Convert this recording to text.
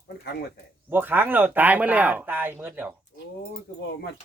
มันขังไว้แต่ บ่ขังแล้ว ตายหมดแล้ว ตายหมดแล้ว โอ้ย คือบ่มา